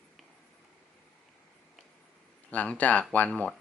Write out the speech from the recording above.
หลังจากวันหมด